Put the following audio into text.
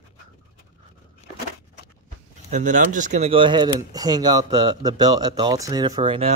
And then I'm just going to go ahead and hang out the belt at the alternator for right now.